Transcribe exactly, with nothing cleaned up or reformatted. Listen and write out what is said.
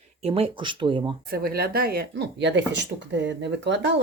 І ми куштуємо. Це виглядає, ну, я десять штук не, не викладала.